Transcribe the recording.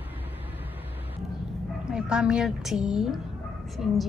May pa-milk tea. Si.